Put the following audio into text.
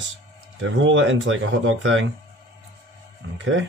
Then roll it into like a hot dog thing. Okay.